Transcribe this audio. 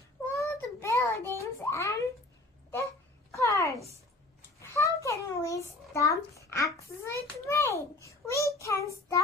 All the buildings and the cars. How can we stop acid rain? We can stop.